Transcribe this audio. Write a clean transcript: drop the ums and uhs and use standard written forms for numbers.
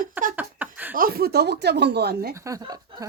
뭐 더 복잡한 거 같네.